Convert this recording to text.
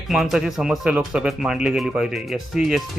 माणसाची समस्या लोकसभेत मांडली गेली पाहिजे. SC, ST.